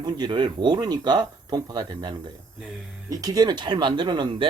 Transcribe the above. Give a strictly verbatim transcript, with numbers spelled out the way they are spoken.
붉은지를 모르니까 동파가 된다는 거예요. 네. 이 기계는 잘 만들어 놓는데.